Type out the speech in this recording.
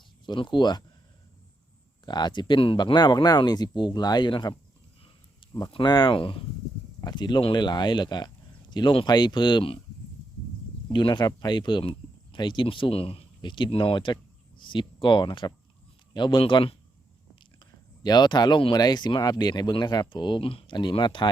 สวนครัว ก็อาจจะเป็นบักนาวบักนาวนี่สิปลูกหลายอยู่นะครับ บักนาว อาจสิลงหลายๆแล้วก็สิลงไผ่เพิ่ม อยู่นะครับไผ่เพิ่มไผ่กิมซุ่งไปกินนอจัก10ก้อนะครับ เดี๋ยวเบิ่งก่อน เดี๋ยวถ้าลงเมื่อใดสิมาอัปเดตให้เบิ่งนะครับผมอันนี้มาถ่าย